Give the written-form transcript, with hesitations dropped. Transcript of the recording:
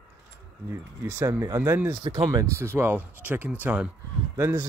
And you send me, and then there's the comments as well, checking the time. Then there's